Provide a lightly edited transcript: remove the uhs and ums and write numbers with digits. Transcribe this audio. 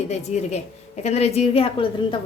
ಇದೆ ಜೀರಿಗೆ, ಯಾಕಂದರೆ ಜೀರಿಗೆ ಹಾಕೊಳ್ಳೋದ್ರಿಂದ.